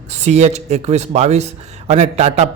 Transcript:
CH 2122 અને ટાટા.